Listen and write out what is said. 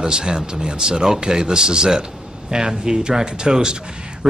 His hand to me and said, "Okay, this is it." And he drank a toast.